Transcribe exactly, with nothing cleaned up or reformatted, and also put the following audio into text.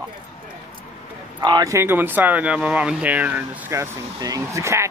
Oh, I can't go inside right now. My mom and Darren are discussing things. The cat.